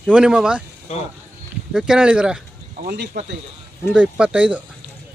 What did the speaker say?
ಇವು ನಿಮ್ಮವ? ಇವಕ್ಕೇನು ಹೇಳಿದಾರ? 1.25. 1.25.